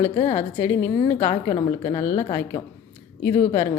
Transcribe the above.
அது செடி நின்று காய்க்கும், நம்மளுக்கு நல்லா காய்க்கும். இது பாருங்கள்.